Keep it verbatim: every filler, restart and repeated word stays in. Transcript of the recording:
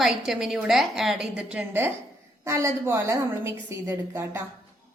Vitamin കൂടെ add ചെയ്തിട്ടുണ്ട്. നല്ലതുപോലെ നമ്മൾ മിക്സ് ചെയ്തെടുക്കുക കേട്ടോ.